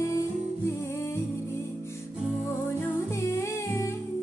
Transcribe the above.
मेरे।